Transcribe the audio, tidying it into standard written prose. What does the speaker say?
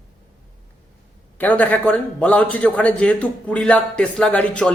কেন দেখা করেন? বলা হচ্ছে যে ওখানে যেহেতু 20 লাখ টেসলা গাড়ি চলে।